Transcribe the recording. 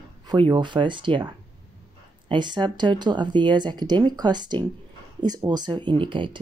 for your first year. A subtotal of the year's academic costing is also indicated.